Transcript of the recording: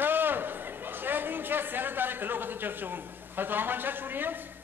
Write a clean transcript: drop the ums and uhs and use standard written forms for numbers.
Էլ ինչ ես ձեռը տարի գլուխդ ճղճղում։ Հա դու ամանչա ջուրի ես։